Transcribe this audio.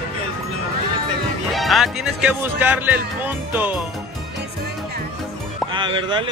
Ah, tienes que buscarle el punto. Ah, ¿verdad?